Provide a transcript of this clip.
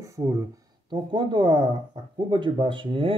Furo. Então, quando a cuba de baixo